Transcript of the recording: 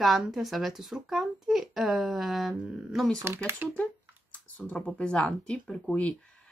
Salviette struccanti, non mi sono piaciute, sono troppo pesanti, per cui